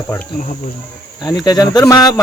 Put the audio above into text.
पाडतो. आणि त्याच्यानंतर.